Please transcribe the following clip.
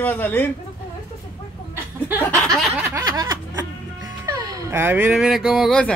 Va a salir. Pero con esto se puede comer. Ay, miren, miren cómo goza.